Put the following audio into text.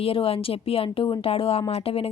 అని చెప్పి అంటూ ఉంటాడు. ఆ మాట విన.